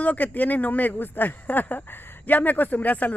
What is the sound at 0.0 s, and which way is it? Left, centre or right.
Speech, left.